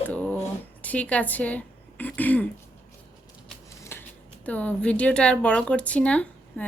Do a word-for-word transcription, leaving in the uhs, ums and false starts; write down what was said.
তো ঠিক আছে, তো ভিডিওটা আর বড় করছি না।